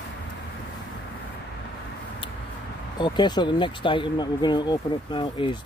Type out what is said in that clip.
Okay, so the next item that we're going to open up now is